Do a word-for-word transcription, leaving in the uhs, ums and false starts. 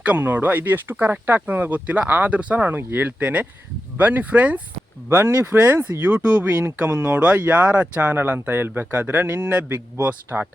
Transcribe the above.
Income ನೋಡುವ. ಇದು ಎಷ್ಟು ಕರೆಕ್ಟ್ ಆಗ್ತದೆ ಗೊತ್ತಿಲ್ಲ, ಆದರೂ ಸಹ ನಾನು ಹೇಳ್ತೇನೆ. ಬನ್ನಿ ಫ್ರೆಂಡ್ಸ್, ಬನ್ನಿ friends, YouTube income ನೋಡುವ. ಯಾರ ಚಾನಲ್ ಅಂತ ಹೇಳ್ಬೇಕಾದ್ರೆ ನಿನ್ನೆ big boss start.